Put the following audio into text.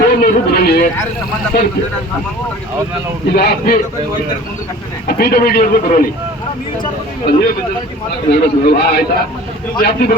ಬರಲಿ ಸರ್. ಈಗ PWD ಬರಲಿ. ನೀವೇ ಬಂದ್ರೆ ಆಯ್ತಾ? ವ್ಯಾಪ್ತಿ.